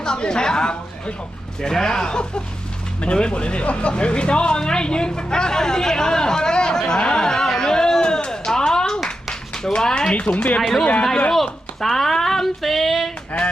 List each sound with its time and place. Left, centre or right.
0.0 s speech: centre
7.0 s speech: left
7.3 s a sound: centre
9.7 s speech: left
10.6 s speech: centre
11.3 s child singing: centre